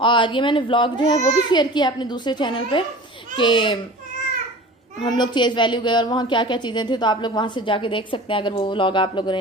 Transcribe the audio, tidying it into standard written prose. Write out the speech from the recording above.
और ये मैंने व्लॉग जो है वो भी शेयर किया अपने दूसरे चैनल पे कि हम लोग चेज़ वैल्यू गए और वहाँ क्या क्या चीज़ें थी, तो आप लोग वहाँ से जाके देख सकते हैं अगर वो व्लॉग आप लोगों ने।